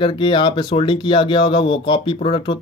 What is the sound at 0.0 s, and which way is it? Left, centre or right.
Speech, left.